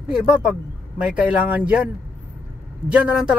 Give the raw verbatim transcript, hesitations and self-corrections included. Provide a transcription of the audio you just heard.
Yung iba, pag may kailangan dyan, dyan na lang talaga.